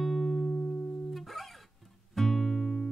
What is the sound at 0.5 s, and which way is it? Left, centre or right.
Music, left.